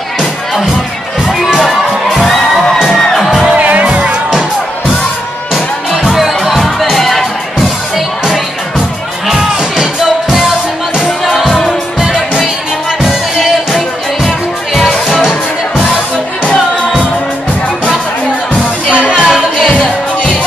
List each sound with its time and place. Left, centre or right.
1.2 s crowd: centre
3.0 s music: centre
3.5 s music: right
3.8 s music: centre
5.9 s music: centre
9.3 s music: centre
11.2 s music: centre
13.0 s music: centre
18.5 s music: left
19.2 s music: centre
19.7 s music: left